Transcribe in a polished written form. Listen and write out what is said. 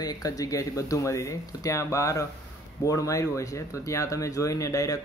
એક જ જગ્યાએથી બધું મળી રહે. તો ત્યાં બહાર બોર્ડ માર્યું હોય છે, તો ત્યાં તમે જોઈને ડાયરેક્ટ.